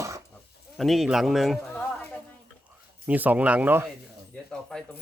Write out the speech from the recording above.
อันนี้อีกหลังหนึ่ง มีสองหลังเนาะ เดี๋ยวต่อไปตรง